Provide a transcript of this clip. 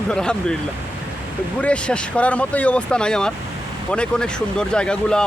আলহামদুলিল্লাহ। তো ঘুরে শেষ করার মতোই অবস্থা নাই আমার। অনেক অনেক সুন্দর জায়গাগুলা।